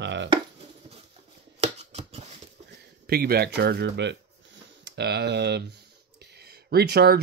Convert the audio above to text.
Piggyback charger, but recharge.